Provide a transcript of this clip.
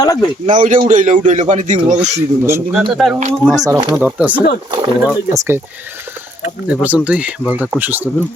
লাগবে। না, ওইটা উড়াইলো উড়াইলো, পানি দিব, অবশ্যই দিব। মাছ আর এখনো ধরতে আছে। তো আজকে এ পর্যন্তই, ভালো থাকুন, সুস্থ থাকুন।